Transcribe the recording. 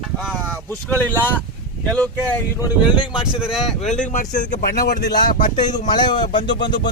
ಬುಷ್ಗಳಿಲ್ಲ. ಕೆಲವಕ್ಕೆ ಈ ನೋಡಿ ವೆಲ್ಡಿಂಗ್ ಮಾಡಿಸಿದ್ದಾರೆ, ವೆಲ್ಡಿಂಗ್ ಮಾಡಿಸಿದಕ್ಕೆ ಬಣ್ಣ ಹೊಡೆದಿಲ್ಲ. ಮತ್ತೆ ಇದು ಮಳೆ ಬಂದು ಬಂದು ಬಂದು.